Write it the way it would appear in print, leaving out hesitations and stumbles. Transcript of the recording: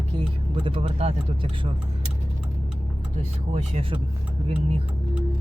Який буде повертати тут, якщо хтось хоче, щоб він міг.